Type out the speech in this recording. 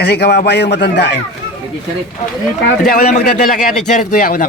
Kasi kawawa yung matanda eh. Hindi ako na magdadala kay Ate Charit, kuya. Ako na.